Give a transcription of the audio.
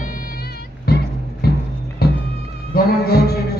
Government Girls Senior.